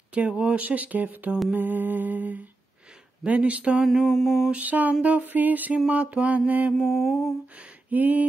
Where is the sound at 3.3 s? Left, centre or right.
Right.